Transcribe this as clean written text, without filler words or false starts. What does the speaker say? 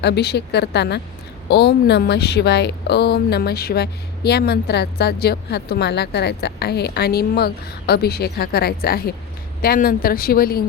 अभिषेक करताना ओम नमः शिवाय, ओम नमः शिवाय या मंत्राचा जप हा तुम्हाला करायचा आहे आणि मग अभिषेक हा करायचा आहे. त्यानंतर शिवलिंग.